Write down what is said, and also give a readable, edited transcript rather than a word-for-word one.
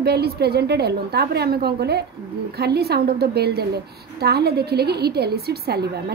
Bell is presented alone. ତାପରେ ଆମେ କ'ଣ କଲେ? ଖାଲି sound of the bail ଦେଲେ, ତାହେଲେ ଦେଖିଲେ କି ଇଟ୍ ଏଲିସିଟ୍ ସାଲିଭା।